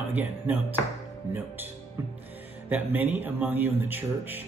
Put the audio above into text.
Again, note, that many among you in the church